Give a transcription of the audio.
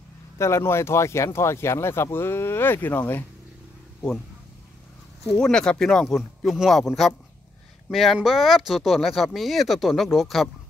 แต่ละหน่วยทอแขนทอแขนเลยครับ เอ้ย พี่น้องเอ้ย พุ้น พุ้นนะครับ พี่น้อง พุ้น อยู่ฮั้วพุ้นครับ แม่นเบิดสู่ต้นแล้วครับ มีแต่ต้นดกๆ ครับ